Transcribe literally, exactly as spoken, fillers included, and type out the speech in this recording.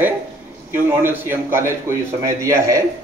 है कि उन्होंने सीएम कॉलेज को ये समय दिया है।